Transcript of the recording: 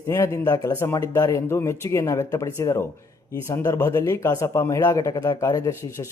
ಸ್ನೇಹದಿಂದ ಕೆಲಸ ಮಾಡಿದ್ದಾರೆ ಎಂದು ಮೆಚ್ಚುಗೆಯನ್ನು ವ್ಯಕ್ತಪಡಿಸಿದರು. ಈ ಸಂದರ್ಭದಲ್ಲಿ ಕಸಾಪ ಮಹಿಳಾ ಘಟಕದ ಕಾರ್ಯದರ್ಶಿ.